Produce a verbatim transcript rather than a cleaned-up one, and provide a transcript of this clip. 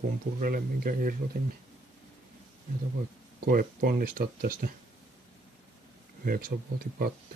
Purrelle, minkä irrotin. Niin näitä voi koeponnistaa tästä yhdeksän voltin.